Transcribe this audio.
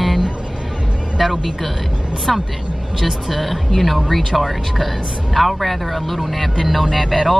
That'll be good. Something just to, you know, recharge, because I'd rather a little nap than no nap at all.